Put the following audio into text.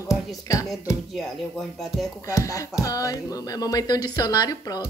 Gosto de espremedor de alho, eu gosto de bater com o cabo da faca. Ai, mamãe, a mamãe tem um dicionário próprio.